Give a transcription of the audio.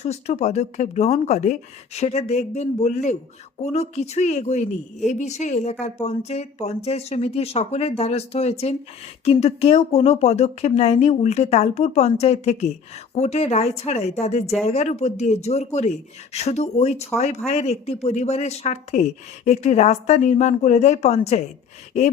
সুষ্ঠু পদক্ষেপ গ্রহণ করে সেটা দেখবেন বললেও কোনো কিছুই এগোয়নি। এ বিষয়ে এলাকার পঞ্চায়েত, পঞ্চায়েত সমিতি সকলের দ্বারস্থ হয়েছেন, কিন্তু কেউ কোনো পদক্ষেপ নেয়নি। উল্টে তালপুর পঞ্চায়েত থেকে কোর্টের রায় ছাড়াই তাদের জায়গার উপর দিয়ে জোর করে শুধু ওই ছয় ভাইয়ের একটি পরিবারের স্বার্থে একটি রাস্তা নির্মাণ করে দেয় পঞ্চায়েত। এ।